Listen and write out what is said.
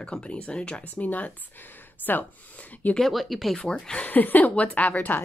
Companies, and it drives me nuts. So you get what you pay for, what's advertised.